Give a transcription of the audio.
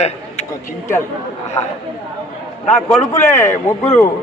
ఒక క్వింటల్. నా కొడుకులే ముగ్గురు.